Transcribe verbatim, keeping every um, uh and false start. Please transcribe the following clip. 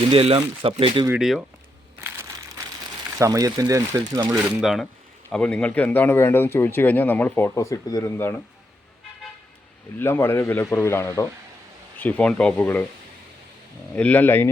ഇതിന്റെ എല്ലാം separate video സമയത്തിന്റെ അനുസരിച്ച് നമ്മൾ ഇടുന്നതാണ്. അപ്പോൾ നിങ്ങൾക്ക് എന്താണ് വേണ്ടതെന്ന് ചോദിച്ചു കഴിഞ്ഞാൽ നമ്മൾ ഫോട്ടോസ് ഇട്ട് തരുന്നതാണ്. എല്ലാം വളരെ വിലക്കുറവിലാണ് കേട്ടോ. ഷിഫോൺ ടോപ്പുകൾ എല്ലാം ലൈനിങ്.